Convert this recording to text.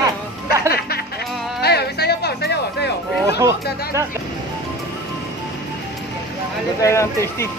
Ay, sayaw pa, sayaw, sayaw. Oo. Ito tayo ng tasty.